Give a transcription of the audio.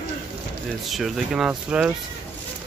Ушул жерде экен, азыр сурайбыз.